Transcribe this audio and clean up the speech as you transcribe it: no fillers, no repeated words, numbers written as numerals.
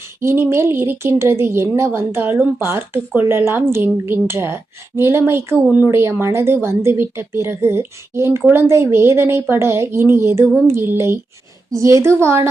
இனிமேல் இருக்கின்றது என்ன வந்தாலும் பார்த்து கொள்ளலாம் என்கின்ற நிலைமைக்கு உன்னுடைய மனது வந்துவிட்ட பிறகு என் குழந்தை வேதனைப்பட இனி எதுவும் இல்லை. எதுவான.